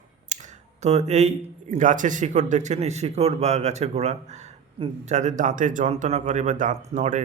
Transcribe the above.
তো এই গাছের শিকড় দেখছেন, এই শিকড় বা গাছের গোড়া যাদের দাঁতে যন্ত্রণা করে বা দাঁত নড়ে।